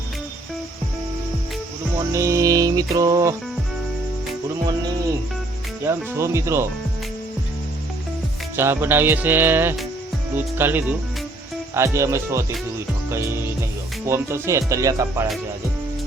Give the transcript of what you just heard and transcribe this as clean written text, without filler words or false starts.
Good morning મિત્રો, good morning. કેમ છો મિત્રો? ચા બનાવીએ છે, દૂધ કાઢી લીધું. આજે અમે 100થી ઉઠો, કંઈ નહીં કોમ તો છે, તલિયા કાપવાના છે આજે.